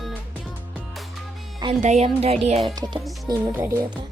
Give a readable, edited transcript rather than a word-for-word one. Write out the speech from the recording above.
And దయ్యం ready అయ్యేటట్టు నేను కూడా రెడీ అవుతా.